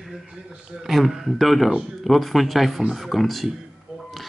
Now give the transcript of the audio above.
En Dodo, wat vond jij van de vakantie?